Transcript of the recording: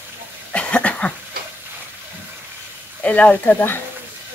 El arkada.